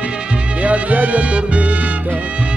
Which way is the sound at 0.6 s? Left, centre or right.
Right.